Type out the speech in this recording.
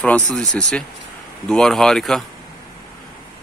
Fransız Lisesi. Duvar harika.